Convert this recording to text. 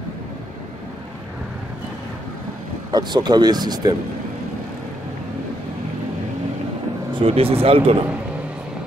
Ak soakaway system. So this is Altona.